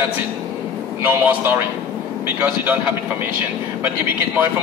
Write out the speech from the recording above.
That's it. No more story. Because you don't have information. But if you get more information,